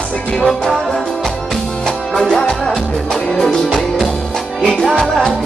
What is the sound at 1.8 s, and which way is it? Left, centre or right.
Music, centre.